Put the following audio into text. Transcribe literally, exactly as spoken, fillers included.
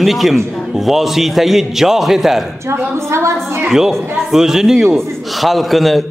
Kim vositai joh etar. Yo'q, o'zini-yu xalqini.